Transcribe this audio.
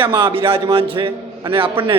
માં બિરાજમાન છે અને આપણને.